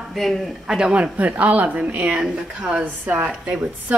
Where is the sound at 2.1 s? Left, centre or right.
Centre.